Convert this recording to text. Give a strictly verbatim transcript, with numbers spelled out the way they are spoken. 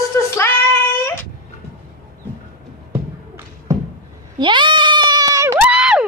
To slay! Yay! Woo!